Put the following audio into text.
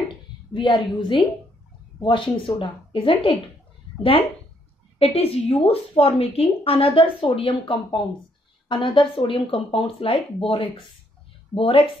We are using washing soda, isn't it? Then it is used for making another sodium compounds like borax. Borax.